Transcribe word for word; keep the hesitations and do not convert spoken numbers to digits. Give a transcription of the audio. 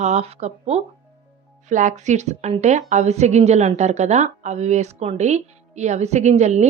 Half cup flax seeds అంటే అవిసె గింజలు అంటారు కదా, అవి వేసుకోండి. ఈ అవిసె గింజల్ని.